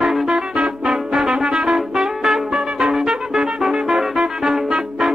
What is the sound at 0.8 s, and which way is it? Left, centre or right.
Brass instrument, right.